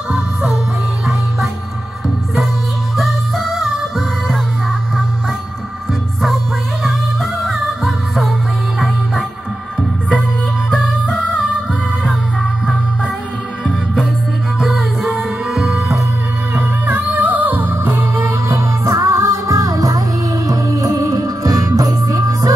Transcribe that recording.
सफैलायबाय जोंनि गोसोआबो रंजाखांबाय। सफैलायबाय हाबाब सफैलायबाय जोंनि गोसोआबो रंजाखांबाय। बेसे गोजोन आयौ दिनैनि सानालाय बेसे।